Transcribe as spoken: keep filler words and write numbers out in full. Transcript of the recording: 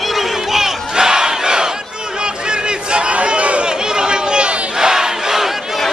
Who do you want? New York City needs someone. Who do we want?